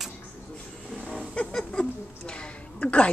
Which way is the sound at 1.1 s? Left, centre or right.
Centre.